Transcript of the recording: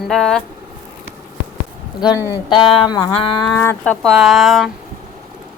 घंटा महातपा.